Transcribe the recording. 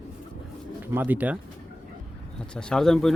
মাদিটা। আচ্ছা, শাহজাহানপুর।